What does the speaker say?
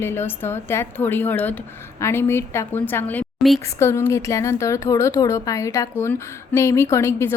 असतं, त्यात थोडी हळद आणि मीठ टाकून चांगले मिक्स करून घेतल्यानंतर थोडं थोडं पाणी टाकून नेहमी कणिक.